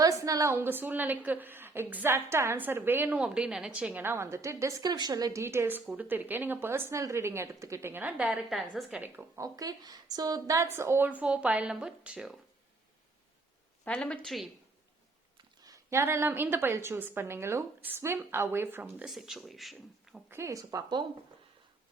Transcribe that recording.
பர்சனலாக உங்கள் சூழ்நிலைக்கு எக்ஸாக்டாக ஆன்சர் வேணும் அப்படின்னு நினைச்சீங்கன்னா வந்துட்டு டிஸ்கிரிப்ஷனில் டீட்டெயில்ஸ் கொடுத்துருக்கேன். நீங்கள் பர்சனல் ரீடிங் எடுத்துக்கிட்டீங்கன்னா டைரக்ட் ஆன்சர்ஸ் கிடைக்கும். Okay, so that's all for pile number 2. Pile number 3, யாரெல்லாம் இந்த பைல் சூஸ் பண்ணீங்களோ, swim away from the situation. Okay, so பார்ப்போம்.